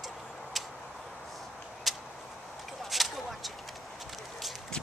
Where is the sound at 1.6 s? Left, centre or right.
Centre.